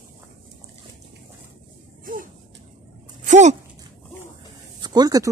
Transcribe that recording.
Фу! Сколько тут?